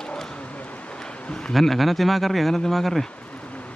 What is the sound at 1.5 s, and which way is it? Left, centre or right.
Speech, centre.